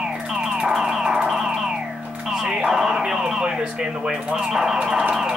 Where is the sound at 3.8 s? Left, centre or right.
Centre.